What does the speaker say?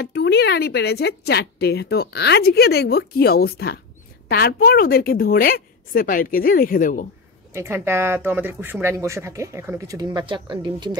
টুনি রানী পেরেছে 4টে। তো আজকে দেখবো কি অবস্থা, তারপর ওদেরকে ধরে সেপারেট কেজে রেখে দেবো। এখানটা তো আমাদের কুসুম রানী বসে থাকে, এখনো কিছু ডিম বাচ্চা ডিম টিম।